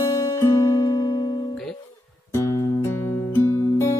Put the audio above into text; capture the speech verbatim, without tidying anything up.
Oke.